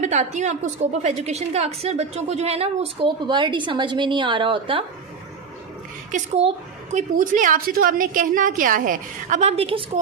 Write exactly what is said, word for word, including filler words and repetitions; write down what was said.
बताती हूँ आपको scope of education का। अक्सर बच्चों को जो है ना वो स्कोप वर्ड ही समझ में नहीं आ रहा होता कि स्कोप कोई पूछ ले आपसे तो आपने कहना क्या है। अब आप देखिए, स्कोप।